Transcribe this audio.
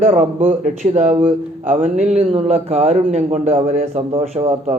റബ്ബ്, രക്ഷിതാവ് അവനിൽ നിന്നുള്ള കാരുണ്യം കൊണ്ട് അവരെ സന്തോഷവാർത്ത.